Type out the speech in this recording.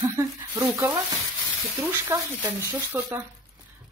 Руккола, петрушка и там еще что-то.